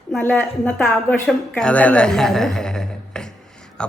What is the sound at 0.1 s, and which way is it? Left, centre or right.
A woman's voice, centre.